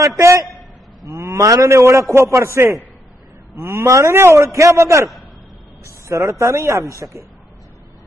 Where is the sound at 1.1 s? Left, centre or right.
Right.